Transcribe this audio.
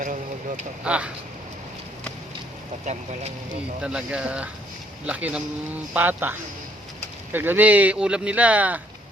Marunong magluto. Ah, Patsamba lang yung eh, luto. talaga laki ng pata. Kagabi, ulam nila.